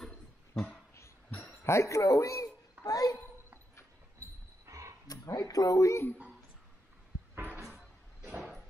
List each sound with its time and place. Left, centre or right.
1.6 s speech: left
2.8 s a child's voice: left
4.2 s a sound: right
5.0 s speech: left
7.3 s a sound: right
7.7 s vehicle: right